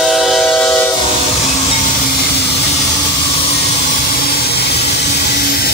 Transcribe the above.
(no speech)